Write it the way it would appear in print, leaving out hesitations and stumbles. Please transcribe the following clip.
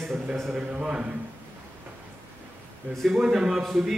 Для соревнований. Сегодня мы обсудили.